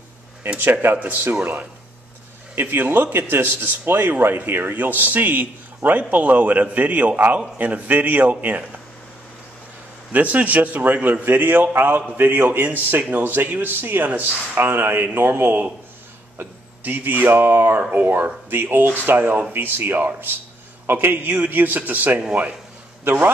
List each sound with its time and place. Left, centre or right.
0.6 s speech: right
10.1 s speech: right